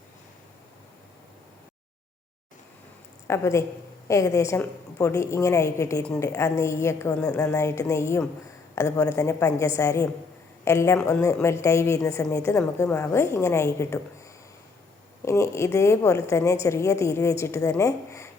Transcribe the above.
അപ്പോൾ ദേ ഏകദേശം പൊടി ഇങ്ങനെ ആയി കിട്ടിയിട്ടുണ്ട്. ആ നെയ്യൊക്കെ ഒന്ന് നന്നായിട്ട് നെയ്യും അതുപോലെ തന്നെ പഞ്ചസാരയും എല്ലാം ഒന്ന് മെൽറ്റായി വരുന്ന സമയത്ത് നമുക്ക് മാവ് ഇങ്ങനെ ആയി കിട്ടും. ഇനി ഇതേപോലെ തന്നെ ചെറിയ തീയിൽ വെച്ചിട്ട് തന്നെ.